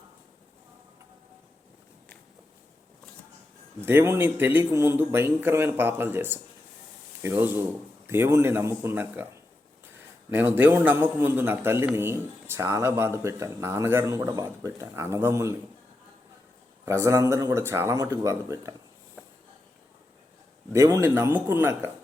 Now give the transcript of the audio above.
దేవుణ్ణి తెలియక ముందు భయంకరమైన పాపాలు చేశాం. ఈరోజు దేవుణ్ణి నమ్ముకున్నాక, నేను దేవుణ్ణి నమ్మకముందు నా తల్లిని చాలా బాధ పెట్టాను, నాన్నగారిని కూడా బాధ పెట్టాను, అన్నదమ్ముల్ని, ప్రజలందరినీ కూడా చాలా మటుకు బాధ పెట్టాను. దేవుణ్ణి నమ్ముకున్నాక.